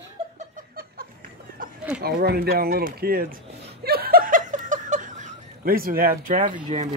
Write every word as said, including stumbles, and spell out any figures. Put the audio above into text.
All running down little kids. At least we had traffic jam.